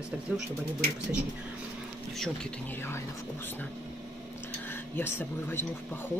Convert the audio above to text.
Так сделаю, чтобы они были посочнее. Девчонки, это нереально вкусно. Я с собой возьму в поход.